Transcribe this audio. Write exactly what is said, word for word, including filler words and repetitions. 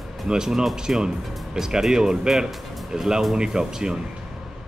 No es una opción, pescar y devolver es la única opción.